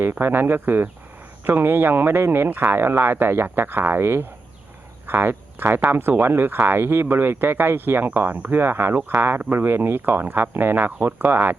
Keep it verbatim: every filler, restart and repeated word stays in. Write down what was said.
เพราะฉะนั้นก็คือ ช่วงนี้ยังไม่ได้เน้นขายออนไลน์ แต่อยากจะขาย ขายขายตามสวนหรือขายที่บริเวณใกล้ๆเคียงก่อน เพื่อหาลูกค้าบริเวณนี้ก่อนครับ ในอนาคตก็อาจ